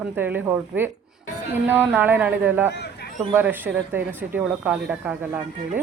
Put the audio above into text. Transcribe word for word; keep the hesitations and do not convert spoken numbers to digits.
ಅಂತೇಳಿ ಹೊರಟ್ವಿ. ಇನ್ನು ನಾಳೆ ನಾಳಿದ್ದೆಲ್ಲ ತುಂಬ ರಶ್ ಇರುತ್ತೆ, ಇನ್ನು ಸಿಟಿ ಒಳಗೆ ಕಾಲಿಡೋಕ್ಕಾಗಲ್ಲ ಅಂಥೇಳಿ.